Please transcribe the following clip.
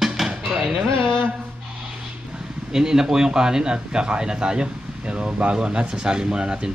Kain na na. Ina po yung kanin at kakain na tayo. Pero bago ang lahat, sasalin muna natin.